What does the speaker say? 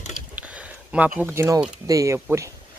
Mă apuc din nou de iepuri.